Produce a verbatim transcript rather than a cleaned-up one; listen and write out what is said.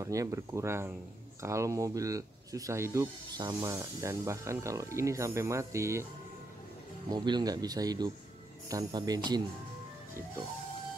Berkurang. Kalau mobil susah hidup sama, dan bahkan kalau ini sampai mati, mobil nggak bisa hidup tanpa bensin gitu.